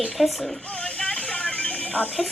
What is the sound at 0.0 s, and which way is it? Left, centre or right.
Speech, centre.